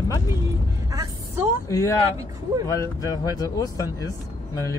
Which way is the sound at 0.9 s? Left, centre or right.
Centre.